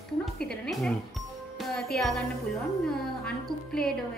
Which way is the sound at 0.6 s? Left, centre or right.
Centre.